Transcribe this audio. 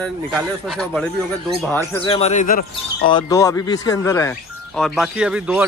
निकाले उसमें से वो बड़े भी हो गए, 2 बाहर फिर रहे हैं हमारे इधर और 2 अभी भी इसके अंदर हैं, और बाकी अभी 2।